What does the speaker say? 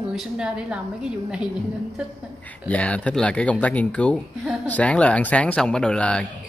Người sinh ra để làm mấy cái vụ này thì nên thích. Dạ, thích là cái công tác nghiên cứu. Sáng là ăn sáng xong bắt đầu là.